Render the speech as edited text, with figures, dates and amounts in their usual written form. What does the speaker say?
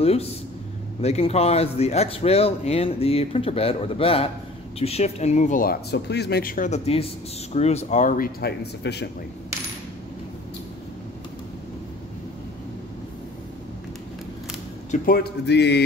Loose, they can cause the X-rail in the printer bed or the bat to shift and move a lot. So please make sure that these screws are retightened sufficiently. To put the